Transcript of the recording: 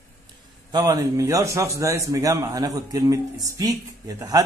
طبعا المليار شخص ده اسم جمع، هناخد كلمة speak يتحدث.